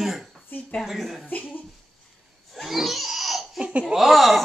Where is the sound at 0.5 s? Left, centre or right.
Left.